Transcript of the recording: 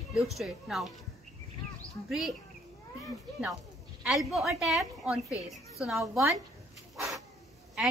Look straight. Now breathe. Now elbow attack on face. So now 1 and.